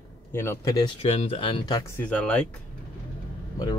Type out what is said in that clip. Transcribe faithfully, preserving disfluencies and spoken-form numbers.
You know, pedestrians and taxis alike. But the